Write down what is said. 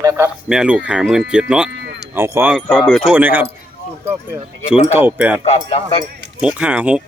แม่ลูก57,000เนาะเอาขอเบอร์โทรหนะครับ 098 656